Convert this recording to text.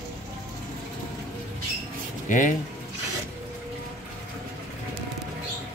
Oke.